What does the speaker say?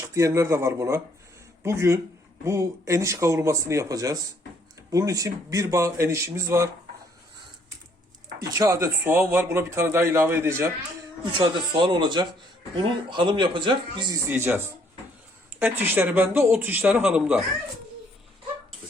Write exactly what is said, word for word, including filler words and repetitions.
Diyenler de var buna. Bugün bu eniş kavurmasını yapacağız. Bunun için bir bağ enişimiz var. İki adet soğan var. Buna bir tane daha ilave edeceğim. Üç adet soğan olacak. Bunu hanım yapacak. Biz izleyeceğiz. Et işleri bende, ot işleri hanımda.